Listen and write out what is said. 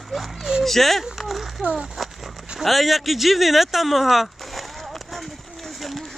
Že? Ale nějaký divný, ne ta mlha?